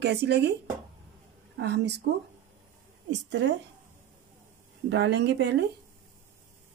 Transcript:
कैसी लगी। हम इसको इस तरह डालेंगे पहले।